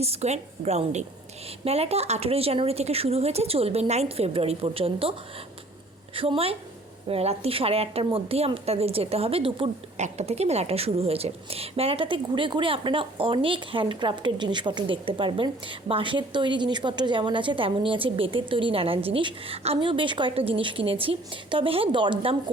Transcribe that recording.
Square গ্রাউন্ডে। মেলাটা 18ই জানুয়ারি থেকে শুরু হয়েছে, চলবে 9 ফেব্রুয়ারি পর্যন্ত। সময় রাত্রি 8:30টার মধ্যেই আপনাদের যেতে হবে। দুপুর 1টা থেকে মেলাটা শুরু হয়েছে। মেলাটাতে ঘুরে ঘুরে আপনারা অনেক হ্যান্ডক্রাফটের জিনিসপত্র দেখতে পারবেন। বাঁশের তৈরি জিনিসপত্র যেমন আছে তেমনই আছে বেতের তৈরি নানান জিনিস। আমিও বেশ কয়েকটা জিনিস কিনেছি, তবে হ্যাঁ, দরদাম।